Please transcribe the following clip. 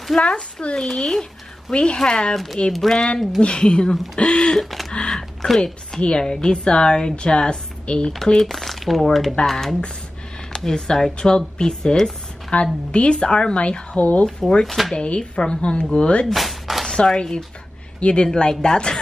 Lastly, we have a brand new clips here. These are just a clips for the bags. These are 12 pieces. These are my haul for today from HomeGoods. Sorry if you didn't like that.